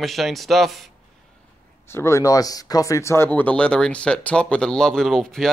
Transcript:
Machine stuff. It's a really nice coffee table with a leather inset top with a lovely little piano.